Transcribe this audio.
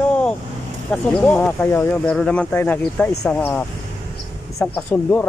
Kasundo. Yun, mga kayoyo, meron naman tayo nakita isang kasundo.